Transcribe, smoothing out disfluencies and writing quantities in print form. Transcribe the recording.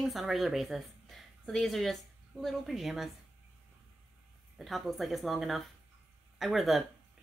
On a regular basis. So these are just little pajamas. The top looks like it's long enough. I wear the